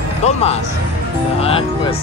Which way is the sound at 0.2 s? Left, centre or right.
Centre.